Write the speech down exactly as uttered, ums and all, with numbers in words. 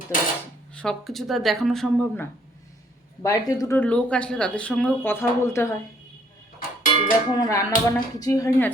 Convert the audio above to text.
সব কিছু তো আর দেখানো সম্ভব না। বাড়িতে দুটো লোক আসলে তাদের সঙ্গেও কথা বলতে হয়। তো দেখো, আমার রান্না বান্না কিছুই হয়নি।